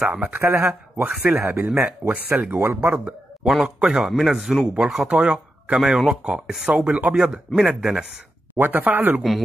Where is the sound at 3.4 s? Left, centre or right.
Centre.